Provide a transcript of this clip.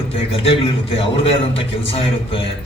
ಗದ್ದೆಗಳಿರುತ್ತೆ, ಅವ್ರದ್ದೇ ಆದಂಥ ಕೆಲಸ ಇರುತ್ತೆ.